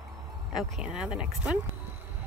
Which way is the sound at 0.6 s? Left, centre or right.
Centre.